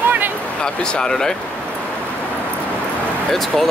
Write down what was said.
Morning. Happy Saturday. It's cold.